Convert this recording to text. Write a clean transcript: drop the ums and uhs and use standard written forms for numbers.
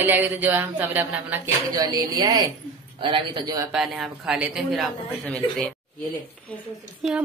अभी तो जो है हम सब ने अपना अपना केक जो है ले लिया है और अभी तो जो है पहले यहाँ पे खा लेते हैं, फिर आपको फिर से मिलते हैं। ये ले।